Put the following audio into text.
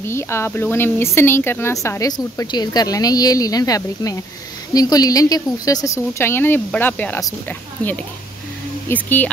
भी आप लोगों ने मिस नहीं करना, सारे सूट परचेज़ कर लेने। ये लीलन फैब्रिक में है, जिनको लीलन के खूबसूरत से सूट चाहिए ना, ये बड़ा प्यारा सूट है। ये देखिए इसकी।